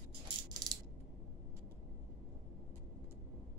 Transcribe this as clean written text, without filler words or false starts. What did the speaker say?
(no speech)